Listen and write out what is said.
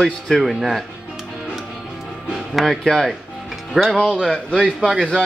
Least two in that. Okay, grab hold of these buggers.